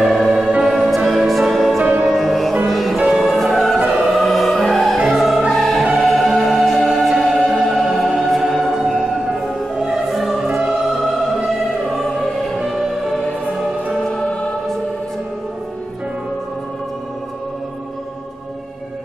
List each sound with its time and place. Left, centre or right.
0.0 s music: centre
0.7 s music: centre
1.8 s music: centre
2.0 s music: centre
11.9 s music: centre